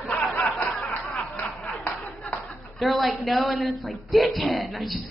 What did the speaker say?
They're like, no, and then it's like, dickhead, and I just